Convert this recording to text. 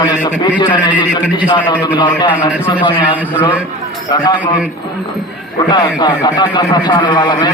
యొక్క ఫ్యూచర్ అనేది ఇక్కడి నుంచి స్టార్ట్ అవుతుంది కాబట్టి ఆ నరసింహస్వామి ఆశీస్సులు కటాక్ష ప్రక్షాళన వాళ్ళ మీద.